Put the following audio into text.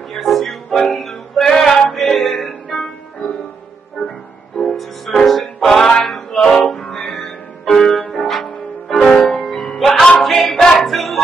Guess you wonder where I've been, to search and find the love within. But I came back to.